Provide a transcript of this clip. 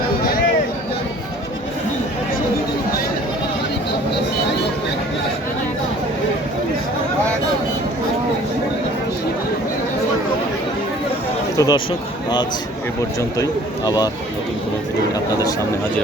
তো দর্শক, আজ এ পর্যন্তই। আবার নতুন কোনো ভিডিও নিয়ে আপনাদের সামনে হাজির।